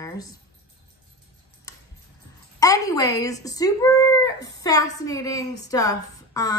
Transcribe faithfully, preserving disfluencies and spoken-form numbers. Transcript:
Anyways, super fascinating stuff. Um,